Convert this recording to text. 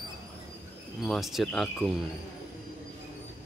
Masjid Agung.